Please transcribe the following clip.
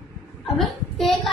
അപ്പം കേക്ക്.